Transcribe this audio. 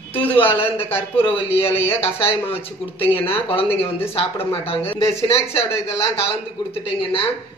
தூதுவாழை இந்த கற்பூரவள்ளி இலையை கஷாயமாக வச்சு கொடுத்தீங்கன்னா குழந்தைங்க வந்து சாப்பிட மாட்டாங்க. இந்த ஸ்நாக்ஸோட இதெல்லாம் கலந்து கொடுத்துட்டீங்கன்னா